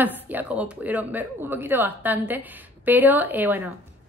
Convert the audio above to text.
Como pudieron ver, un poquito bastante, pero bueno.